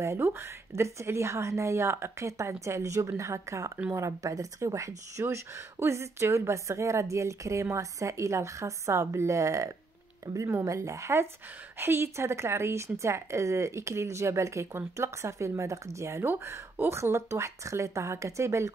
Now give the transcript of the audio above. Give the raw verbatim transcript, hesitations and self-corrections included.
والو. درت عليها هنايا قطع نتاع الجبن هكا المربع، درت غير واحد جوج، وزدت علبة صغيرة ديال الكريمة السائلة الخاصة بال بالمملحات. حيدت هذاك العريش نتاع اكليل الجبل كيكون طلق صافي المذاق ديالو، وخلطت واحد التخليطه هكا تيبان.